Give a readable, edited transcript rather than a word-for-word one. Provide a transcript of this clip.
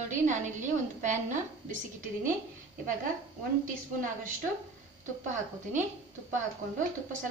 ನೋಡಿ, ನಾನಿಲ್ಲಿ ಒಂದು ಪ್ಯಾನ್ನ ಬಿಸಿಗಿಟ್ಟಿದ್ದೀನಿ. ಇವಾಗ 1 ಟೀ ಸ್ಪೂನ್ ಆಗೋಷ್ಟು ತುಪ್ಪ ಹಾಕೋತೀನಿ. ತುಪ್ಪ ಹಾಕ್ಕೊಂಡು ತುಪ್ಪ ಸ್ವಲ್ಪ.